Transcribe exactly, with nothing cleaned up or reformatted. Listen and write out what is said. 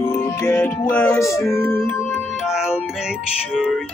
You'll get well soon. I'll make sure.